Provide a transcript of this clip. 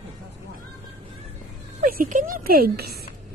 We're the guinea pigs.